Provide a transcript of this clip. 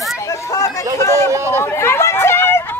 Go, go, go.